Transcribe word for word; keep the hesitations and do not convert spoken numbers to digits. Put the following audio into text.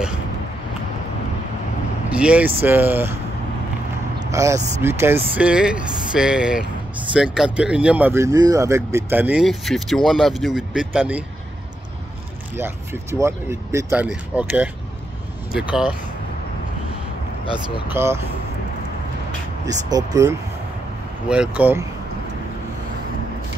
Yes, uh, as we can say, c'est cinquante et unième Avenue avec Bethany, fifty-one Avenue with Bethany. Yeah, fifty-one with Bethany. Okay. The car, that's our car. It's open. Welcome.